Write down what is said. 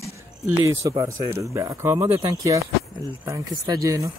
Listo, parceros, vea, acabamos de tanquear, el tanque está lleno.